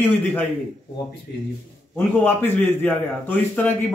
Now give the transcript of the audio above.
हुई दिखाई गई, वापस भेज दिया, उनको वापस भेज दिया गया। तो इस तरह की।